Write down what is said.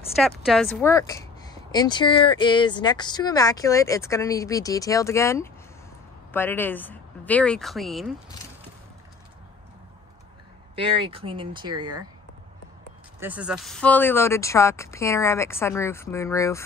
Step does work. Interior is next to immaculate. It's gonna need to be detailed again, but it is very clean. Very clean interior. This is a fully loaded truck, panoramic sunroof, moonroof.